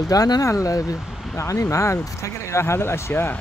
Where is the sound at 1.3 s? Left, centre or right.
Left.